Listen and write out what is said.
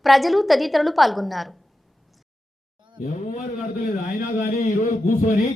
ప్రజలు తదితరులు పాల్గొన్నారు. ఎవరు కడతలేదు. అయినా కానీ ఈరోజు కూర్చొని.